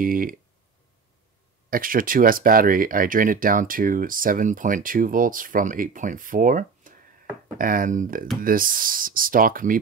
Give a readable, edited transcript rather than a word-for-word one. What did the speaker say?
Extra 2S battery, I drained it down to 7.2 volts from 8.4, and this stock Mi